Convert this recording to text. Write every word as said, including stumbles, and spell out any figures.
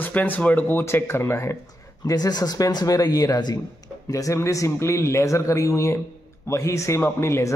Suspense word को check करना है। जैसे सस्पेंस मेरा ये रहा जी, जैसे हमने सिंपली लेजर करी हुई है, वही सेम अपनी लेजर।